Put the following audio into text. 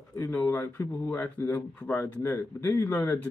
You know, like people who actually that provide genetics. But then you learn that